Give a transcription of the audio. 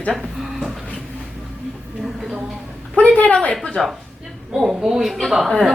그죠? 예쁘다. 포니테일한 거 예쁘죠? 어, 오, 예쁘다. 네.